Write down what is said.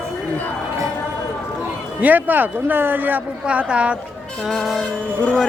हे पहा गोंधळाली आपण पाहत आहात. गुरुवारी.